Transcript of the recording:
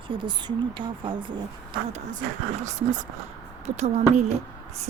Ya da suyunu daha fazla yapıp daha da az yapabilirsiniz. Bu tamamıyla.